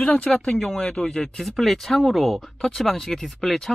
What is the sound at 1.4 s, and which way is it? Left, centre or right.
Speech, centre.